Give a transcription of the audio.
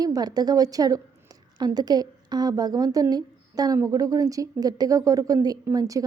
భర్తగా వచ్చాడు. అందుకే ఆ భగవంతుణ్ణి తన మొగుడు గురించి గట్టిగా కోరుకుంది మంచిగా.